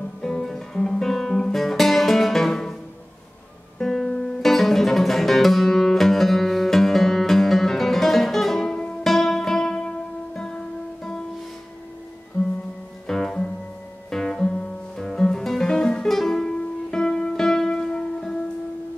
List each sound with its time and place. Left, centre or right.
0.2 s guitar: centre
3.7 s music: centre
13.0 s music: centre